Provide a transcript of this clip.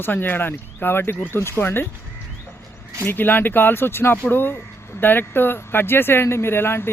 మోసం చేయడానికి. కాబట్టి గుర్తుంచుకోండి, మీకు ఇలాంటి కాల్స్ వచ్చినప్పుడు డైరెక్ట్ కట్ చేసేయండి. మీరు ఎలాంటి.